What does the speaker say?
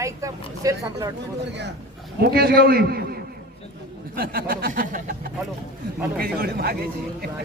Mukesh Gawali.